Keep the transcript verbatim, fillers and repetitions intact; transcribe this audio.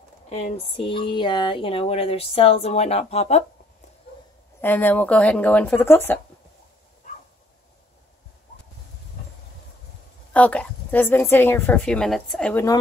and see, uh, you know, what other cells and whatnot pop up. And then we'll go ahead and go in for the close-up. Okay, so it's been sitting here for a few minutes. I would normally